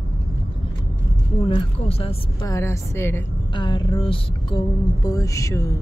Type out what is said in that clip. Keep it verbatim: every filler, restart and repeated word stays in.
Unas cosas para hacer arroz con pollo.